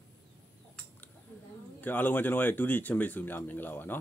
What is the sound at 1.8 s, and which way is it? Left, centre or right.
Speech, left.